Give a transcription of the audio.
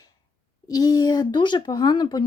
І дуже погано по